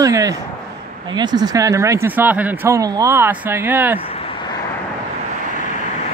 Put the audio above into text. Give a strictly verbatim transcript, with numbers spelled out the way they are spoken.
Gonna, I guess this is gonna have to write this off as a total loss, I guess.